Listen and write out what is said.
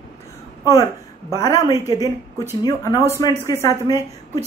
और 12 मई के दिन कुछ न्यू अनाउंसमेंट्स के साथ में कुछ।